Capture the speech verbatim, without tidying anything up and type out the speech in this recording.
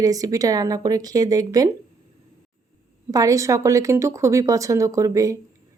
রেসিপিটা রান্না করে খেয়ে দেখবেন, বাড়ির সকলে কিন্তু খুবই পছন্দ করবে।